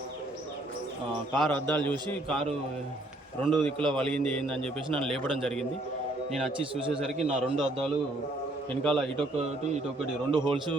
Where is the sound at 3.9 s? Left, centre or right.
Centre.